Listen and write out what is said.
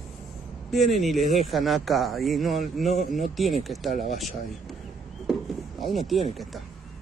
Vienen y les dejan acá y no tiene que estar la valla ahí. Ahí no tiene que estar.